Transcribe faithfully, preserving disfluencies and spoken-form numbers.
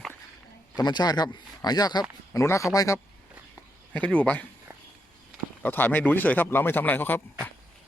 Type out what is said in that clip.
ธรรมชาติครับ หายากครับ อนุรักษ์เขาไว้ครับ ให้เขาอยู่ไป เราถ่ายมาให้ดูเฉยๆครับ เราไม่ทำอะไรเขาครับ